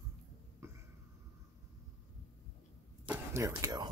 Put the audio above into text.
There we go.